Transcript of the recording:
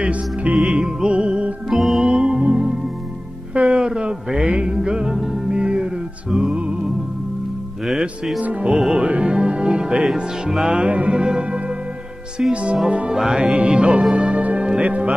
Christkindl, du, hör ein wenig mir zu. Es ist kalt und es schneit, es ist auf Weihnacht nicht weit.